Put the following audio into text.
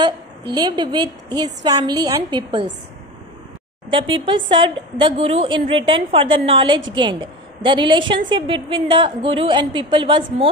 Lived with his family and peoples. The people served the Guru in return for the knowledge gained. The relationship between the Guru and people was most